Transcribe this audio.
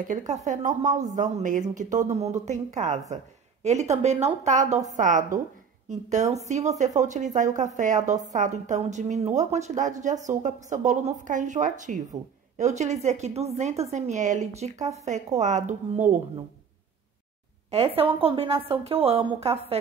Aquele café normalzão mesmo que todo mundo tem em casa. Ele também não tá adoçado, então se você for utilizar o café adoçado, então diminua a quantidade de açúcar para o seu bolo não ficar enjoativo. Eu utilizei aqui 200 ml de café coado morno. Essa é uma combinação que eu amo, café.